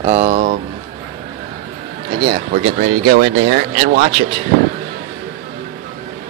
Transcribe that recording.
And yeah, we're getting ready to go in there and watch it.